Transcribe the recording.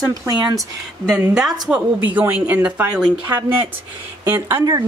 Plans, then that's what will be going in the filing cabinet. And underneath